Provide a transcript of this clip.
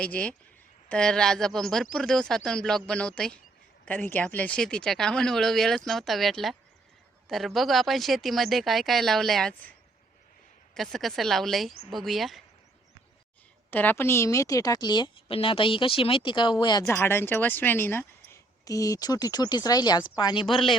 पाहिजे. तर आज आपण भरपूर दिवसातून ब्लॉग बनवतोय, कारण की आपल्या शेतीच्या कामांमुळं वेळच नव्हता भेटला. तर बघू आपण शेतीमध्ये काय काय लावलंय आज, कसं कसं लावलंय बघूया. तर आपण ही मेथी टाकली आहे, पण आता ही कशी माहिती का, वया झाडांच्या वसव्याने ना ती छोटी छोटीच राहिली. आज पाणी भरलंय.